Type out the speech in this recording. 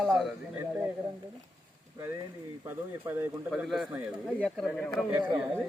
Sir అది. ఎంత ఎకరం కదా? ఇప్పుడు అదేంటి 10, 15 గుంటలు కనిపిస్తున్నాయి అవి. ఎకరం. ఎకరం అది?